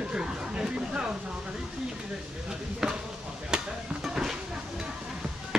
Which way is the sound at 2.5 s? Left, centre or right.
Centre.